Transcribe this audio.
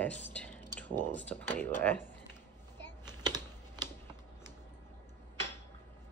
Best tools to play with.